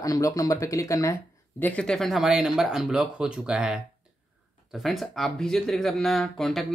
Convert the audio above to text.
Unblock number पर click करना है। देख सकते हैं फ्रेंड्स हमारा ये नंबर अनब्लॉक हो चुका है। तो फ्रेंड्स आप भी इसी तरीके से अपना कॉन्टैक्ट।